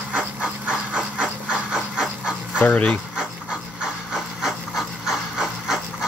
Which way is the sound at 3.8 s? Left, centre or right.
Centre.